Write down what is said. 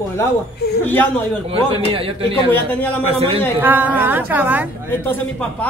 Con el agua. Y ya no hay el corvo. Y como ya tenía la mala maña de Ajá, cabal. Entonces mi papá.